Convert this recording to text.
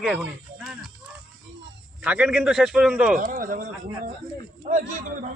এখনই থাকেন কিন্তু শেষ পর্যন্ত।